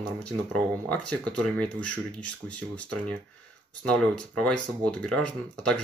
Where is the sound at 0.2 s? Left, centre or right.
Centre.